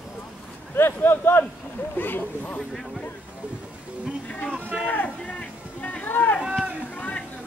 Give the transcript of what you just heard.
Yes, well done.